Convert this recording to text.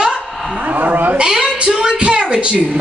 All right. And to encourage you.